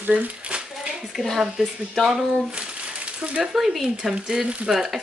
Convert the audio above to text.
He's gonna have this McDonald's. So I'm definitely being tempted, but I